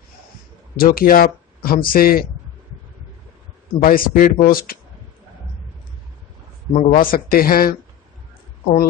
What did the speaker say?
जो कि आप हमसे by speed post मंगवा सकते हैं।